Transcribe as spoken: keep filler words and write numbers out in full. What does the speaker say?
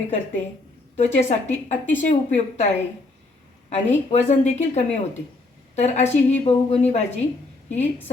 करते, त्वचेसाठी अतिशय उपयुक्त आहे आणि वजन देखील कमी होते. तर अशी ही बहुगुणी भाजी ही.